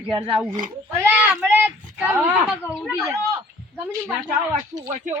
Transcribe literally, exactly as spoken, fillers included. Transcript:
ઘેર જાવું છે. અલે હમણે કાલ ઉઠી જાય. ગમે તે. ના, ચાલો, વાંચું, વાંચું.